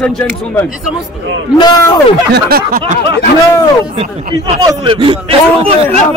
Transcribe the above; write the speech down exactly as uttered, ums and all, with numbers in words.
And gentlemen. He's a Muslim. No! No! He's a Muslim. He's a Muslim.